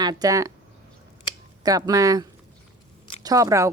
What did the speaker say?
อาจจะ กลับมา ชอบเรา